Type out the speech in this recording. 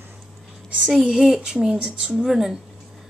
CH means it's running.